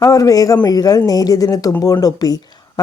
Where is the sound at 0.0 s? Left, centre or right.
Left.